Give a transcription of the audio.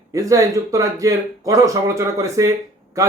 Israel যুক্তরাজ্যের কঠোর সমালোচনা করেছে।